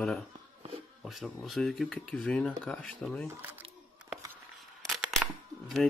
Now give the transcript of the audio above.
Agora, mostrar pra vocês aqui o que é que vem na caixa também. Vem.